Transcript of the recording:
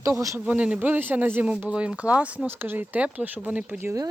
Того, щоб вони не билися на зиму, було їм класно, скажи, і тепло, щоб вони поділили.